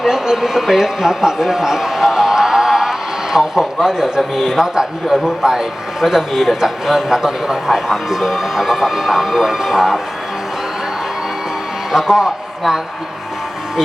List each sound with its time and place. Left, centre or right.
0.0 s a man's voice: centre
11.9 s a man's voice: centre